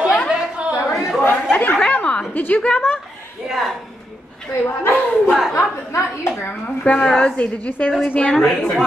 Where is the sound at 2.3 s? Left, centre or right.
Left.